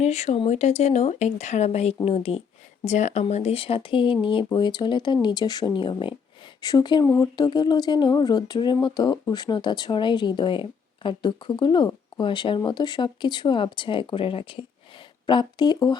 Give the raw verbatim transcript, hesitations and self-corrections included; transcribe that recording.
সময়টা যেন এক ধারাবাহিক নদী, যা আমাদের সাথে নিয়ে বয়ে চলে তার নিজস্ব নিয়মে। সুখের মুহূর্তগুলো যেন রৌদ্রের মতো উষ্ণতা ছড়ায় হৃদয়ে, আর দুঃখগুলো কুয়াশার মতো সবকিছু আবছায়া করে রাখে। প্রাপ্তি ও।